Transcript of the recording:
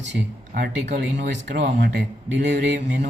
પછી article invoice કરવા માટે ડિલિવરી મેનુ.